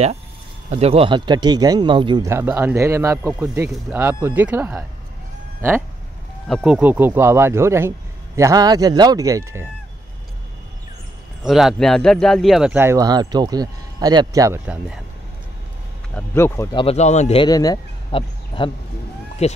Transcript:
और देखो हथकटी गैंग मौजूद है। अब अंधेरे में आपको कुछ दिख रहा है, हैं? अब कोको कोको आवाज़ हो रही। यहाँ आके लौट गए थे हम और रात में आर्डर डाल दिया, बताए वहाँ टोकने। अरे अब क्या बताएं हम, अब दुख होता। अब बताओ अंधेरे में अब हम किस।